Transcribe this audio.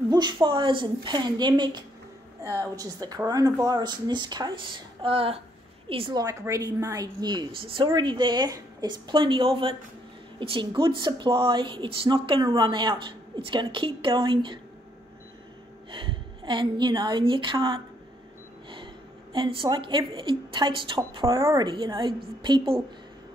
Bushfires and pandemic, which is the coronavirus in this case, is like ready-made news. It's already there. There's plenty of it. It's in good supply. It's not going to run out. It's going to keep going. And you can't... And it's like it takes top priority, you know. People...